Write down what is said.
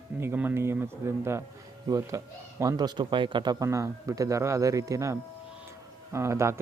ನಿಗಮ ನಿಯಮಿತದಿಂದ ಇವತ್ತು 1:5 ಕಟಾಪನ್ನು ಬಿಟ್ಟಿದ್ದಾರೆ. ಅದೇ ರೀತಿಯ ದಾಖಲೆ.